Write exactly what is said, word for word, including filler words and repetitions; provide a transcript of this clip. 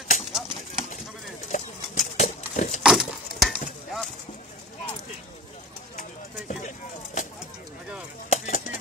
Yep. Coming in. Yep. Thank you. I got a.